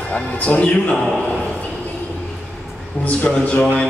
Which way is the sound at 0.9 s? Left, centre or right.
Centre.